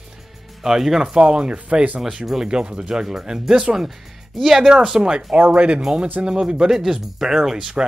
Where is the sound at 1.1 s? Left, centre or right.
Right.